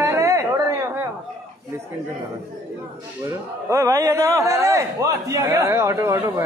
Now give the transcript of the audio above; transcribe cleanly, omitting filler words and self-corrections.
निस्किन्छ। ओए भाइ, यता। अटो अटो।